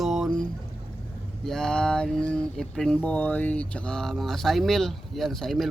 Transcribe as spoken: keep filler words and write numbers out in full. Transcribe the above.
Yan, Efren Boy, tsaka mga Saimel. Yan, Saimel.